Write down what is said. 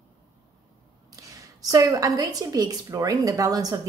So I'm going to be exploring the balance of